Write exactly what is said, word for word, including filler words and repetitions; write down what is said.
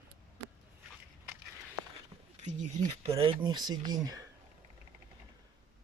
Підігрів передніх сидінь.